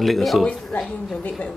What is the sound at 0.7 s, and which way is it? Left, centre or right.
Speech, left.